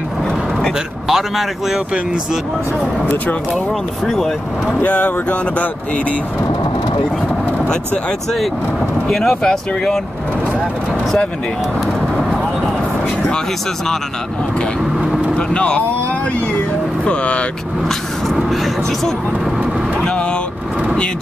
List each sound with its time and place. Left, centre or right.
1.0 s speech: centre
3.5 s speech: centre
4.8 s speech: left
9.1 s speech: centre
9.4 s speech: centre
15.0 s vehicle: centre
15.3 s vehicle: centre
17.0 s speech: left
18.3 s vehicle: centre
20.0 s vehicle: centre